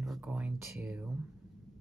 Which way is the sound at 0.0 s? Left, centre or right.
Centre.